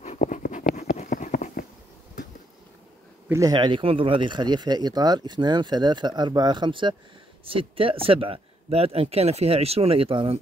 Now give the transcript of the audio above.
بالله عليكم انظروا هذه الخلية فيها إطار 2 3 4 5 6 7، بعد أن كان فيها 20 إطارا.